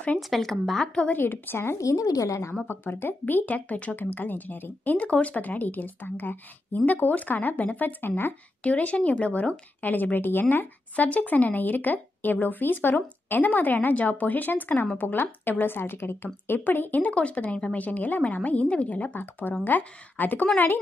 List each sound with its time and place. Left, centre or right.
0.3 s speech: centre
1.1 s speech: left
1.8 s a woman's voice: left
2.6 s speech: left